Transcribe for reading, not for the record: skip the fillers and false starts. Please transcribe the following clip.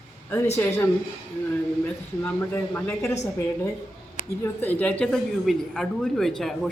അതിനുശേഷം നമ്മുടെ മലങ്കര സഭയുടെ രജത ജൂബിലി അടൂർ വെച്ച്.